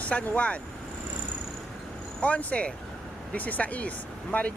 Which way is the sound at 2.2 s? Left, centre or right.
Left.